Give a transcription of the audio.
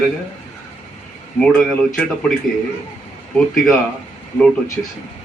మూడో నెల వచ్చేటప్పటికి పూర్తిగా లోటు వచ్చేసింది.